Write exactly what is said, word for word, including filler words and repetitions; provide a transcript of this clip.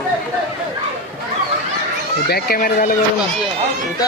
Back camera झालं बरोबर.